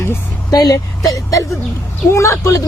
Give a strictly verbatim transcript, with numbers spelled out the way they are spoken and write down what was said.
তাইলে তাইলে তাইলে তো কোন করলে।